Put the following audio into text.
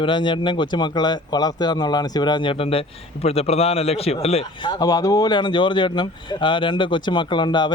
ശിവരാജൻ ചേട്ടനെയും കൊച്ചുമക്കളെ വളർത്തുക എന്നുള്ളതാണ് ശിവരാജൻ ചേട്ടന്റെ ഇപ്പോഴത്തെ പ്രധാന ലക്ഷ്യം അല്ലേ? അപ്പോൾ അതുപോലെയാണ് ജോർജ് ചേട്ടനും രണ്ട് കൊച്ചുമക്കളുണ്ട്.